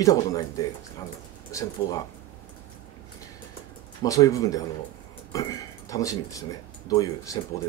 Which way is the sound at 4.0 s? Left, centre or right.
Centre.